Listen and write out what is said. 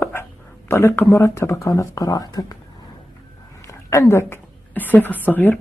بطريقة مرتبة كانت قراءتك. عندك السيف الصغير.